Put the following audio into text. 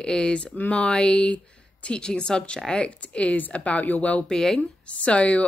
Is my teaching subject is about your well-being. So